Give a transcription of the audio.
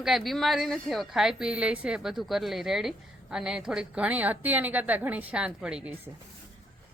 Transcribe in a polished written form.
કાંઈ બીમારી નથી, હવે ખાઈ પી લે છે, બધું કરી લે રેડી. અને થોડીક ઘણી હતી એની કરતાં ઘણી શાંત પડી ગઈ છે.